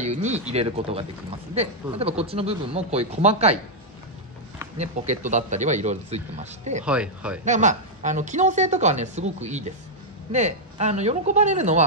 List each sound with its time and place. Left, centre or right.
0.0 s a woman's voice: right
4.7 s a woman's voice: right
6.8 s speech: centre
7.4 s a woman's voice: right